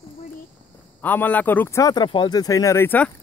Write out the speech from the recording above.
आमलाको रुख छ तर फल चाहिँ छैन रहेछ।